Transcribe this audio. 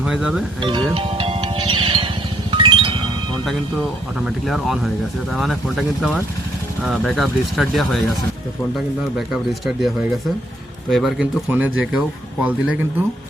হয়ে যাবে। এই যে ফোনটা কিন্তু automatically R on হয়ে গেছে, তার মানে ফোনটা কিন্তু আমার ব্যাকআপ রিস্টার্ট দেওয়া হয়ে গেছে। তো ফোনটা কিন্তু আমার ব্যাকআপ রিস্টার্ট দেওয়া হয়ে গেছে। তো এবার কিন্তু ফোনে যে কেউ কল দিলে কিন্তু